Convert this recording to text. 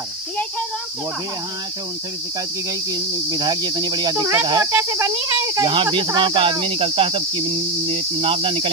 वो भी यहाँ आए थे, उनसे भी शिकायत की गई कि विधायक जी इतनी बड़ी दिक्कत है, से बनी है, यहाँ 20 गांव का आदमी निकलता है तब नापदा निकल।